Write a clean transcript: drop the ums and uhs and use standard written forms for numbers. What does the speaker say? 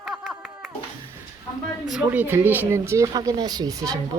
소리 들리시는지 확인할 수 있으신 분?